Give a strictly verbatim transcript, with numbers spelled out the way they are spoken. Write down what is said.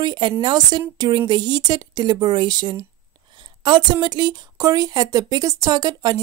And Nelson during the heated deliberation. Ultimately, Corey had the biggest target on